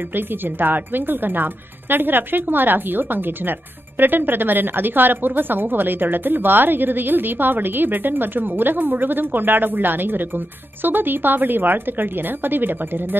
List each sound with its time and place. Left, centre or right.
0.1 s a woman's voice: right